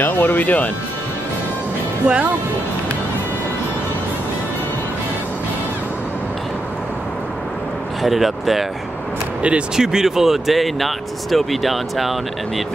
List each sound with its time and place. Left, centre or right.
0.0 s speech: left
2.0 s speech: right
8.0 s speech: centre
9.8 s speech: centre